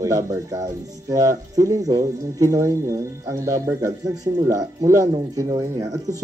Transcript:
Dabarkads. Kaya feeling ko, nung kinoin yun, ang Dabarkads nagsimula mula nung kinoin niya at kung